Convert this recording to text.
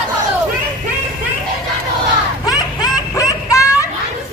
ঠিক ঠিক ঠিক ঠিক ঠিক।